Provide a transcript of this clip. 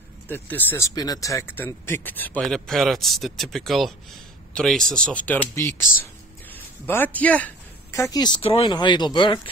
That this has been attacked and picked by the parrots, the typical traces of their beaks. But yeah, Kakis grow in Heidelberg.